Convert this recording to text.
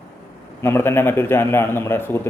നമ്മുടെ തന്നെ മറ്റൊരു ചാനലാണ് നമ്മുടെ സുഹൃത്ത്.